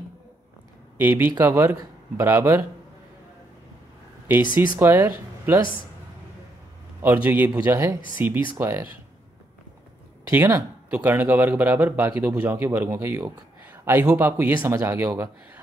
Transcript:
AB का वर्ग बराबर AC square plus और जो ये भुजा है CB square, ठीक है ना। तो कर्ण का वर्ग बराबर बाकी दो भुजाओं के वर्गों का योग। I hope आपको ये समझ आ गया होगा।